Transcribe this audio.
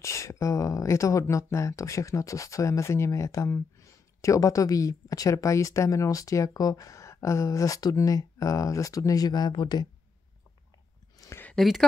Je to hodnotné, to všechno, co je mezi nimi, je tam. Ti oba to ví a čerpají z té minulosti jako ze studny živé vody. Devítka.